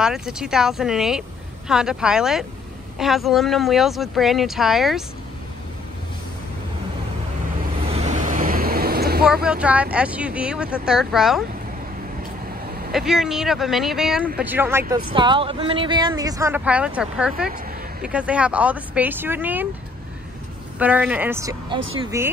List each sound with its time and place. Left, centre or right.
0.0 s speech: centre
7.8 s waves: right
9.2 s speech: centre
12.9 s speech: centre
15.1 s speech: right
20.8 s speech: centre